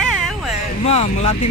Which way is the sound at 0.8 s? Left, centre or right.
Centre.